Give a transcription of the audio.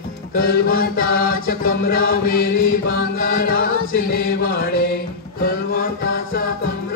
कलवंताच्या कमरावेली भांगराचे Newale, कलवंताच्या.